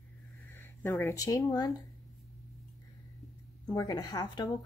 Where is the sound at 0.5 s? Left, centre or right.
Centre.